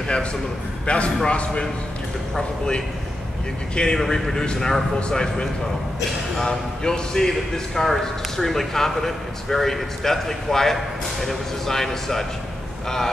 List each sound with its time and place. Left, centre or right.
0.8 s a man's voice: left
3.7 s a man's voice: left